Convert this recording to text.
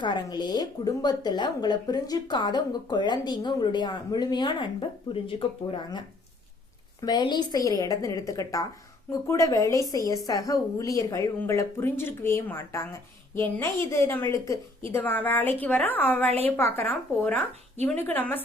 காரங்களே, குடும்பத்துல உங்களை புரிஞ்சுக்காத உங்க குழந்தைங்க உங்களுடைய முழுமையான அன்பை புரிஞ்சுக்க போறாங்க. வேலை செய்யற இடத்த எடுத்துக்கிட்டா உங்க கூட வேலை செய்ய சக ஊழியர்கள் உங்களை புரிஞ்சிருக்கவே மாட்டாங்க. என்ன இது நம்மளுக்கு, இதை வேலைக்கு வரான், அவன் வேலையை பார்க்கறான் போறான், இவனுக்கு நம்ம